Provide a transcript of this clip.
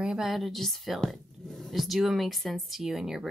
Worry about it, just fill it. Just do what makes sense to you and your brain.